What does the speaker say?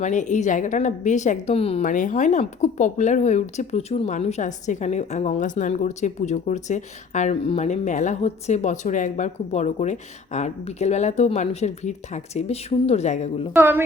মানে এই জায়গাটা না বেশ একদম মানে হয় না, খুব পপুলার হয়ে উঠছে, প্রচুর মানুষ আসছে এখানে, গঙ্গা স্নান করছে, পুজো করছে, আর মানে মেলা হচ্ছে বছরে একবার খুব বড় করে। আর বিকেলবেলা তো মানুষের ভিড় থাকছে, বেশ সুন্দর জায়গাগুলো। আমি।